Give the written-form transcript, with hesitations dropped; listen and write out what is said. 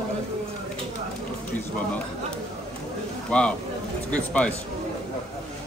Cheese is well melted. Wow, it's a good spice.